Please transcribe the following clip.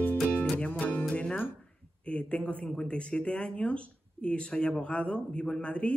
Me llamo Almudena, tengo 57 años y soy abogado, vivo en Madrid.